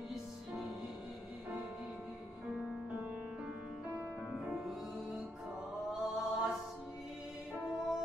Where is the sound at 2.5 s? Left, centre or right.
Centre.